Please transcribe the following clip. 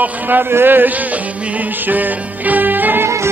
آخرش چی می‌شه.